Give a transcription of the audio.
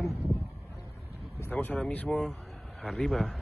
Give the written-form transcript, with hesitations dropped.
Estamos ahora mismo arriba.